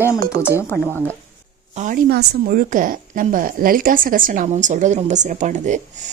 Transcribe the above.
அம்மன் பூஜையும் பண்ணுவாங்க. ஆடி மாதம் முழுக்க நம்ம லலிதா சகஸ்ரநாமம் சொல்கிறது ரொம்ப சிறப்பானது.